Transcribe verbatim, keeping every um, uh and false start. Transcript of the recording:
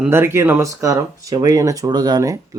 అందరికీ నమస్కారం. శివయ్యను చూడగానే.